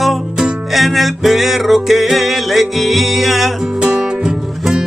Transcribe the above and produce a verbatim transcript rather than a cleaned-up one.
En el perro que le guía.